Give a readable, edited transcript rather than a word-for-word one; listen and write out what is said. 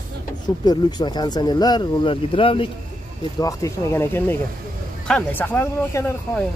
Super lyuks konditsionerlar, rullar gidravlik, dog' tekmagan ekan lekin. Qanday saqladi buni akalar?